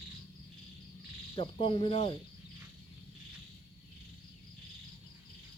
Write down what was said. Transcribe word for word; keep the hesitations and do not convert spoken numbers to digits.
จับกล้องไม่ได้